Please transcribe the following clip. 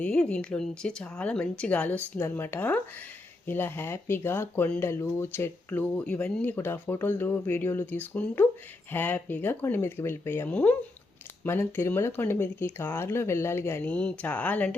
దీంట్లో నుంచి చాలా మంచి గాలి వస్తుందన్నమాట. ఇలా హ్యాపీగా కొండలు, చెట్లు ఇవన్నీ కూడా ఫోటోలు, వీడియోలు తీసుకుంటూ హ్యాపీగా కొండ మీదకి వెళ్ళిపోయాము. మనం తిరుమల కొండ మీదకి కారులో వెళ్ళాలి కానీ చాలా అంటే.